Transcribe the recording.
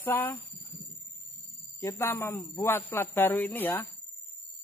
Kita membuat plat baru ini ya.